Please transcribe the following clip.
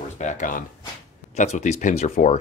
Doors back on. That's what these pins are for.